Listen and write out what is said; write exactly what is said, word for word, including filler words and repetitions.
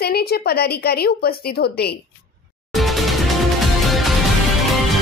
सेनेचे पदाधिकारी उपस्थित होते.